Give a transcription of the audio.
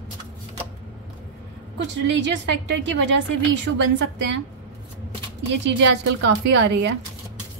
कुछ religious factor की वजह से भी इशू बन सकते हैं। ये चीज़ें आजकल काफ़ी आ रही है।